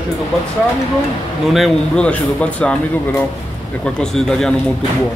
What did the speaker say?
Aceto balsamico, non è umbro l'aceto balsamico, però è qualcosa di italiano molto buono.